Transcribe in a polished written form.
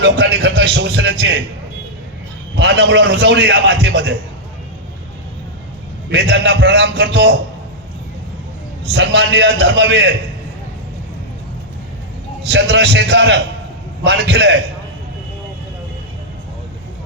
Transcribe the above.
लोकांनी करता शिवसेनेचे पानमुळं रुजवली या मातीमध्ये. मी त्यांना प्रणाम करतो. सन्माननीय धर्मवीर चंद्रशेखर मानखिले.